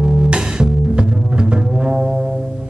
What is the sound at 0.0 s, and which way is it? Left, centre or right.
Double bass, right.